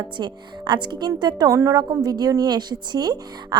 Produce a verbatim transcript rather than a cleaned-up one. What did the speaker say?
আছে। আজকে কিন্তু একটা অন্যরকম ভিডিও নিয়ে এসেছি।